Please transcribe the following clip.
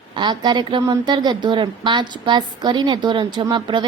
આ કાર્યક્રમ અંતર્ગત ધોરણ 5 પાસ કરીને ધોરણ 6માં પ્રવેશ.